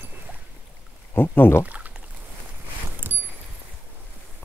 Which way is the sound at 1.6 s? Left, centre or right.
Right.